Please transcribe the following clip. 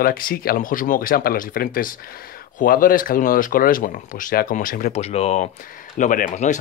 Ahora sí, a lo mejor supongo que sean para los diferentes jugadores, cada uno de los colores, bueno, pues ya como siempre pues lo veremos, ¿no? Y